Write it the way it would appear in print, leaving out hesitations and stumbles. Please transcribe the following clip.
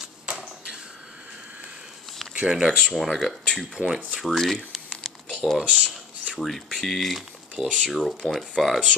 Okay, next one I got 2.3 plus 3p plus 0.5. So